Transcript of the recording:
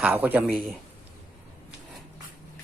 ขาวก็จะมี